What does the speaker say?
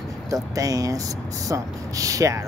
The fans some shadow.